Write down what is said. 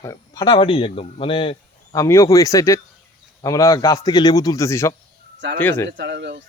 ফাটাফাটি একদম, মানে আমিও খুব এক্সাইটেড। আমরা গাছ থেকে লেবু তুলতেছি সব, ঠিক আছে? চারার ব্যবস্থা।